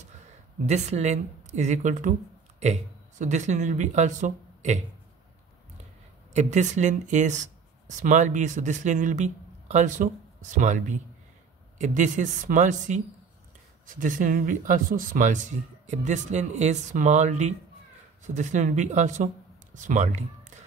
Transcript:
This length is equal to A, so this length will be also A. If this length is small b, so this length will be also small b. If this is small c, so this length will be also small c. If this length is small d, so this length will be also small d.